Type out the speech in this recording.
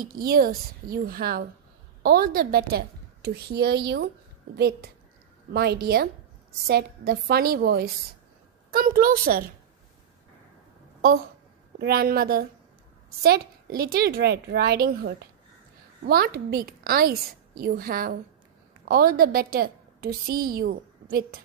Ears you have, all the better to hear you with, my dear, said the funny voice. Come closer. Oh, grandmother, said Little Red Riding Hood, what big eyes you have, all the better to see you with.